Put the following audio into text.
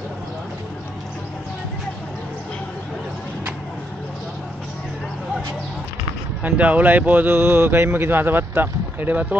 ಅಂಚ ಉಲಾಯಿ ಪೋದು ಕೈ ಮುಗಿದು ಮಾತ ಬತ್ತ ಎಡೆ ಬತ್ತ.